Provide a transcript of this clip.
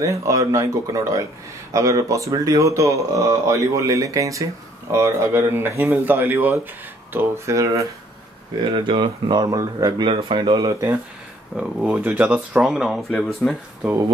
और ना ही coconut oil. अगर पॉसिबिलिटी हो तो ऑलिव ऑयल ले लें कहीं से, और अगर नहीं मिलता ऑलिव ऑयल तो फिर जो normal regular refined oil होते हैं वो जो ज़्यादा स्ट्रॉन्ग ना हो फ्लेवर्स में, तो वो।